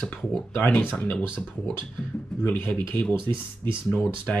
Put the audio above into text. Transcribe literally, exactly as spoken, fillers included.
Support. I need something that will support really heavy keyboards. This this Nord Stage.